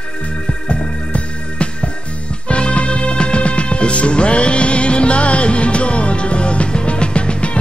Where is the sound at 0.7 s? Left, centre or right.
Left.